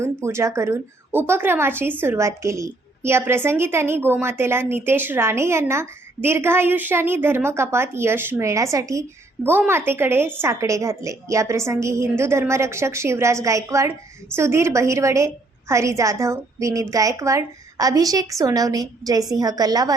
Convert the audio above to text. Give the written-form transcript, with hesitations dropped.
पूजा करून उपक्रमाची सुरुवात केली. या प्रसंगी त्यांनी गोमातेला नितेश राणे यांना दीर्घायुष्यानी धर्मकामात यश मिळण्यासाठी गोमातेकडे साकडे घातले. या प्रसंगी हिंदू धर्मरक्षक शिवराज गायकवाड, सुधीर बहिरवडे, हरी जाधव, विनीत गायकवाड, अभिषेक सोनवणे, जयसिंह कल्लावार.